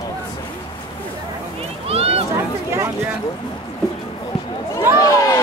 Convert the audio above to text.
Yeah.